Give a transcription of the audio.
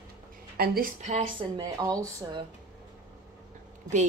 And this person may also be